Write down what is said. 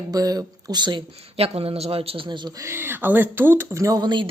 Якби уси, як вони називаються знизу. Але тут в нього вони.